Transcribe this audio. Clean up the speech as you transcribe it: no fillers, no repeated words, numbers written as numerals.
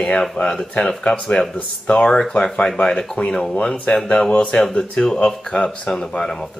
We have the Ten of Cups, we have the Star clarified by the Queen of Wands, and we also have the Two of Cups on the bottom of the